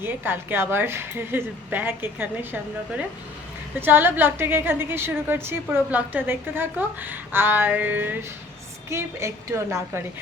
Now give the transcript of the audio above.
গিয়ে কালকে আবার ব্যাক এখানে শ্যামনগরে। তো চলো ব্লগটাকে এখান থেকে শুরু করছি, পুরো ব্লগটা দেখতে থাকো আর স্কিপ একটুও না করে।